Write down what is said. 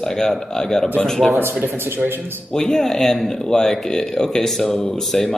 I got a bunch of wallets for different situations. Well, yeah, and like, okay, so say